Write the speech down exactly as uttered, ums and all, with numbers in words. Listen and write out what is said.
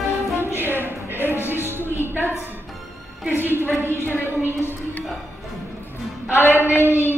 Vím, že existují tací, kteří tvrdí, že neumím zpívat. Ale není.